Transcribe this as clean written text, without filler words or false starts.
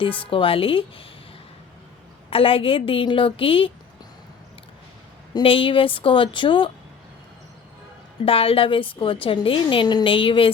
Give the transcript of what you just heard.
తీసుకోవాలి. అలాగే దీనిలోకి నెయ్యి వేసుకోవచ్చు, డాల్డా వేసుకోవచ్చండి. నేను నెయ్యి.